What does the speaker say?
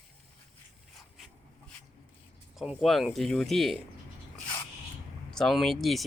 ความกว้างจะอยู่ที่2 เมตร